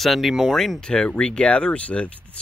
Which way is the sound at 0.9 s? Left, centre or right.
Centre.